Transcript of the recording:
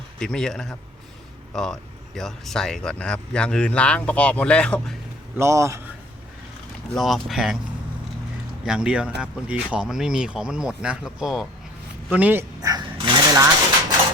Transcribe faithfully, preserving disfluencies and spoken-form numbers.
ติดไม่เยอะนะครับ ก็เดี๋ยวใส่ก่อนนะครับ อย่างอื่นล้างประกอบหมดแล้ว รอ รอแผง อย่างเดียวนะครับบางทีของมันไม่มีของมันหมดนะ แล้วก็ ตัวนี้ ยังไม่ได้ล้าง